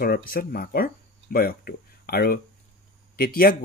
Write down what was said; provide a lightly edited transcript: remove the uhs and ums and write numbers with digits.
পিছত মাকৰ বয়সটো। আৰু তেতিয়া।